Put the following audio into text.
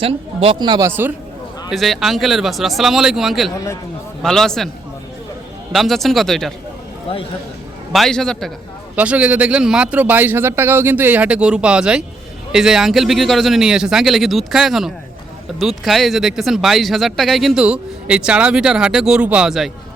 বকনা বাছুর, এই যে আঙ্কেলের বাছুর। আসসালামু আলাইকুম আঙ্কেল, ভালো আছেন? দাম চাচ্ছেন কত এটার? 22,000 টাকা। দর্শক এই যে দেখলেন মাত্র 22,000 টাকাও কিন্তু এই হাটে গরু পাওয়া যায়। এই যে আঙ্কেল বিক্রি করার জন্য নিয়ে এসেছে। আঙ্কেল কি দুধ খায় এখনো? দুধ খায়। এই যে দেখতেছেন 22,000 টাকায় কিন্তু এই চাড়াভিটার হাটে গরু পাওয়া যায়।